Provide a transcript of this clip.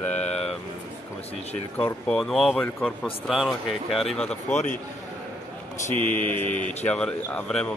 Come si dice, il corpo nuovo, il corpo strano che arriva da fuori, ci avremo.